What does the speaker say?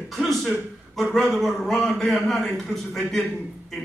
Inclusive, but rather, Ron, they are not inclusive. They didn't.